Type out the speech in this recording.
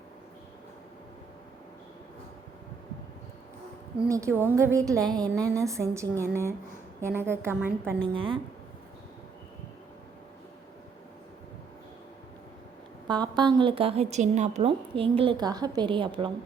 இன்றைக்கி உங்கள் வீட்டில் என்னென்ன செஞ்சீங்கன்னு எனக்கு கமெண்ட் பண்ணுங்கள். பாப்பாங்களுக்காக சின்ன அப்பளம், எங்களுக்காக பெரிய அப்பளம்.